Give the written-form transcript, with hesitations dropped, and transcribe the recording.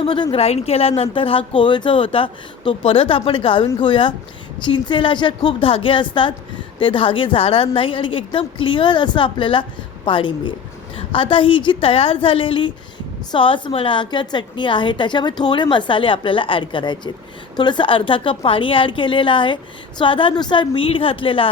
मधून ग्राइंड केल्यानंतर हा कोळ जो होता तो परत आपण गाळून घेऊया. चिंचेला अशा खूप धागे असतात, ते धागे जाणार नाही आणि एकदम क्लिअर असं आपल्याला पाणी मिळेल. आता ही जी तयार झालेली सॉस म्हणा किंवा चटणी आहे त्याच्यामध्ये थोडे मसाले आपल्याला ॲड करायचे. थोडंसं अर्धा कप पाणी ॲड केलेलं आहे, स्वादानुसार मीठ घातलेलं आहे.